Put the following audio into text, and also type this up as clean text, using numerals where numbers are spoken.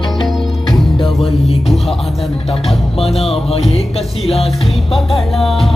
ఉండవల్లి గుహ అనంత పద్మనాభ ఏకశిలా శిల్పకళ.